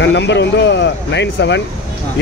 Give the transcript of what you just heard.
ನನ್ನ ನಂಬರ್ ಒಂದು 97.